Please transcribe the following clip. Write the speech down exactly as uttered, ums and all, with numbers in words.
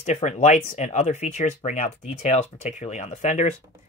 Different lights and other features bring out the details, particularly on the fenders.